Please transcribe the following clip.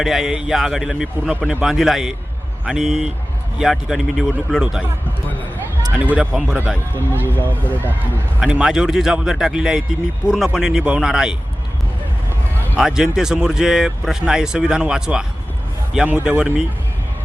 आहे, या आघाडीला मी पूर्णपणे बांधील आहे आणि या ठिकाणी मी निवडणूक लढवत आहे आणि उद्या फॉर्म भरत आहे. त्यांनी जी जबाबदारी टाकली आणि माझ्यावर जी जबाबदारी टाकलेली आहे ती मी पूर्णपणे निभावणार आहे. आज जनतेसमोर जे प्रश्न आहे, संविधान वाचवा या मुद्द्यावर मी.